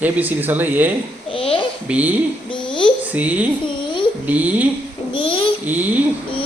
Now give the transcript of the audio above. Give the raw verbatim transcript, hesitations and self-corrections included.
A B C D சொல்லு. A A B B C C D D E.